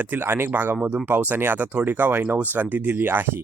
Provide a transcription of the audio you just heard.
अनेक भागामधून पावसाने आता थोडी का होईना विश्रांती दिली आहे.